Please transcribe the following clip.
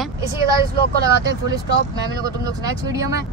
इसी के साथ इस व्लॉग को लगाते हैं फुल स्टॉप। मैं मिलूंगा तुम लोग नेक्स्ट वीडियो में।